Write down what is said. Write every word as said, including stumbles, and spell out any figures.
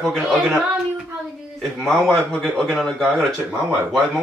Hugging, hugging Mom, you would probably do this. If my wife hugging, hugging on a guy, I gotta check my wife. Why is my